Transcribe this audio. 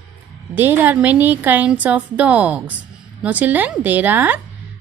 There are many kinds of dogs. No children, there are